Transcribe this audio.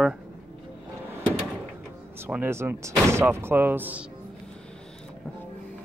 This one isn't soft close.